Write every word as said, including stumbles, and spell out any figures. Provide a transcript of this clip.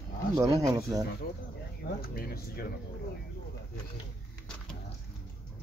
Balon holatlari. Minus yigirma.